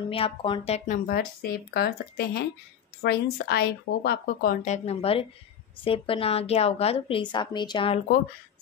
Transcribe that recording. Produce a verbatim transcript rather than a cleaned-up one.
में आप contact number save कर सकते हैं। Friends, I hope आपको contact number save करना आ गया होगा। तो प्लीज़ आप मेरे चैनल को।